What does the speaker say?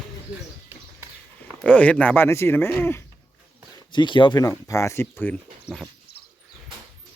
เออเฮ็ดหน้าบ้านจังซี่นะแม่ สีเขียวพี่น้องผ้า10ผืนนะครับ